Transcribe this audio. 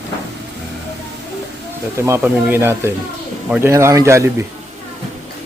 Ito yung mga pamimigay natin. Order na namin Jollibee.